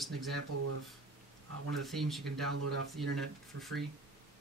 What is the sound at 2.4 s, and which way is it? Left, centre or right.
Speech, right.